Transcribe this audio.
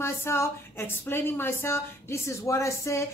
Myself, explaining myself. This is what I say.